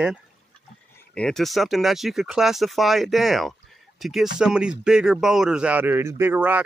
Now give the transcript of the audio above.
Into something that you could classify it down to get some of these bigger boulders out here, these bigger rocks.